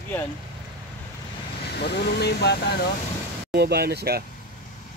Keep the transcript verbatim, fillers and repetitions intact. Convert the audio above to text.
Yan. Marunong na yung bata, no? Bumaba na siya.